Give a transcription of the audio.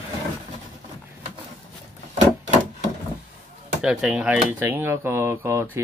就淨係整嗰個鐵。